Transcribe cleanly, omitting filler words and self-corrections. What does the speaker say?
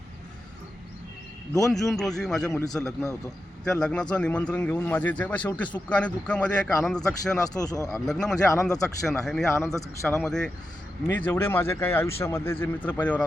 2 जून रोजी माझ्या मुलीचं लग्न होतं. त्या लग्नाचं निमंत्रण घेऊन माझे जेव्हा शेवटी सुख आणि दुःखामध्ये एक आनंदाचा क्षण असतो. लग्न म्हणजे आनंदाचा क्षण आहे आणि या आनंदाच्या क्षणामध्ये मी जेवढे माझे काही आयुष्यामधले जे मित्रपरिवार.